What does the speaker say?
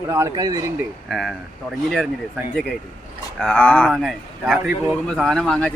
ഇവിടെ ആൾക്കാർ വരുന്നുണ്ട്. തുടങ്ങിയില്ലേ അറിഞ്ഞില്ലേ, സഞ്ചിയൊക്കെ ആയിട്ട് സാധനം വാങ്ങാൻ. രാത്രി പോകുമ്പോ സാധനം വാങ്ങാൻ.